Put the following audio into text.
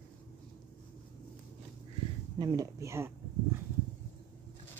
نملأ بها.